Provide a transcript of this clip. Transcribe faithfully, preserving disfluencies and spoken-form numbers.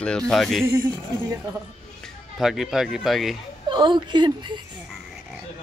Little puggy. Yeah. Puggy, puggy, puggy. Oh goodness.